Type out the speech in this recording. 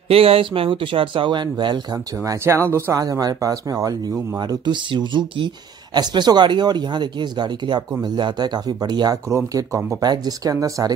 Hey guys, मैं हूं Tushar Sahu and welcome to my channel. दोस्तों आज हमारे पास में all new Maruti Suzuki S-Presso गाड़ी है और यहाँ देखिए इस गाड़ी के लिए आपको मिल जाता है काफ़ी बढ़िया Chrome kit combo pack, जिसके अंदर सारे